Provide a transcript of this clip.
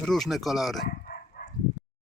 Różne kolory.